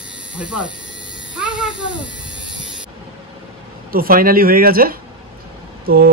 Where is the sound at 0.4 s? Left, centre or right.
Centre.